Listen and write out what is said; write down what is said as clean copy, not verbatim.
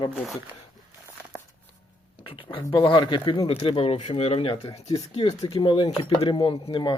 Роботи. Тут як болгаркою пильнули, треба, в общем, і рівняти. Тиски ось такі маленькі, під ремонт нема.